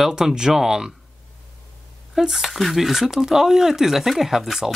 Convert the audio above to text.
Elton John. That could be, is it Elton? Oh yeah, it is. I think I have this album.